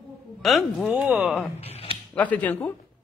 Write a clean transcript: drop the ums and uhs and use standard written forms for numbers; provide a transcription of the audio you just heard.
Angu. Gosta de angu?